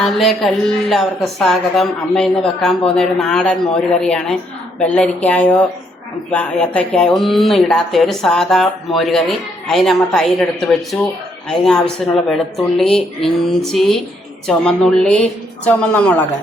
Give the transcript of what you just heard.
ചാനലിലേക്ക് എല്ലാവർക്കും സ്വാഗതം. അമ്മ ഇന്ന് വെക്കാൻ പോകുന്ന ഒരു നാടൻ മോരുകറിയാണ്. വെള്ളരിക്കായോ ഏത്തയ്ക്കായോ ഒന്നും ഇടാത്ത ഒരു സാധാ മോരുകറി. അതിനമ്മ തൈരെടുത്ത് വെച്ചു. അതിനാവശ്യത്തിനുള്ള വെളുത്തുള്ളി, ഇഞ്ചി, ചുമന്നുള്ളി, ചുമന്ന മുളക്.